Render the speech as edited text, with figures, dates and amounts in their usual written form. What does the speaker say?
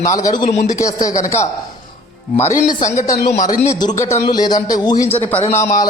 4 అడుగులు ముందుకేస్తే కనుక మరిన్ని సంఘటనలు, మరిన్ని దుర్ఘటనలు, లేదంటే ఊహించని పరిణామాల.